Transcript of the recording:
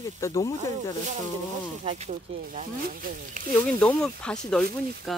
너무 잘 자라서. 그 사람들이 훨씬 잘 키우지. 나는 완전히. 근데 여긴 너무 밭이 넓으니까.